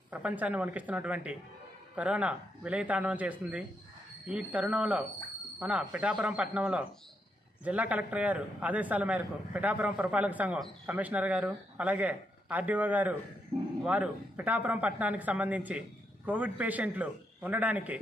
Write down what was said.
ప్రపంచాన్ని వణికిస్తున్నటువంటి కరోనా విలయతాండవం చేస్తుంది. ఈ తరుణంలో మన పిఠాపురం పట్టణంలో జిల్లా కలెక్టర్ గారు ఆదేశాల మేరకు పిఠాపురం పురపాలక సంఘం కమిషనర్ గారు అలాగే ఆర్డీఓ గారు వారు పిఠాపురం పట్టణానికి సంబంధించి కోవిడ్ పేషెంట్లు ఉండడానికి.